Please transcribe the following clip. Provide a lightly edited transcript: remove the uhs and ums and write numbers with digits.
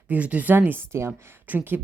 Bir düzen istəyəm. Çünki.